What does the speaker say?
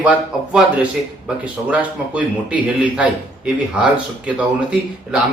વાત અપવાદ રહેશે. બાકી સૌરાષ્ટ્રમાં કોઈ મોટી હેલી થાય એવી હાલ શક્યતાઓ નથી. એટલે આમ.